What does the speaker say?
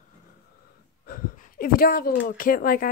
If you don't have a little kit like I